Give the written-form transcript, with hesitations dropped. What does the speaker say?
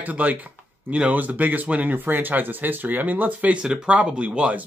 Acted like, you know, it was the biggest win in your franchise's history. I mean, let's face it, it probably was.